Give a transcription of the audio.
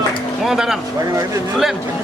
মামা দাঁড়ান, তুলেন।